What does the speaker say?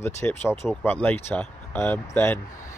The tips I'll talk about later, then